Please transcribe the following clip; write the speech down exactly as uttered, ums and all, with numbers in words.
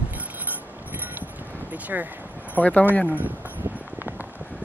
Picture. Pakita mo yan. Oh.